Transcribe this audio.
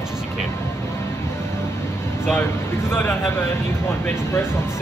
As you can. So because I don't have an incline bench press, I'm